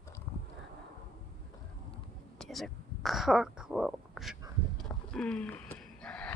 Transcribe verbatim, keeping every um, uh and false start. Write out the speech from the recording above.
There's a cockroach. Mm.